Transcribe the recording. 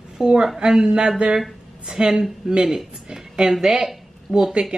For another 10 minutes, and that will thicken.